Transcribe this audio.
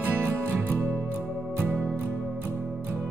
(no speech)